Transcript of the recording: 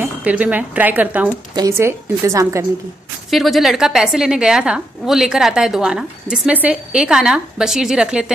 फिर भी मैं ट्राई करता हूँ कहीं से इंतजाम करने की। फिर वो जो लड़का पैसे लेने गया था वो लेकर आता है 2 आना, जिसमें से 1 आना बशीर जी रख लेते।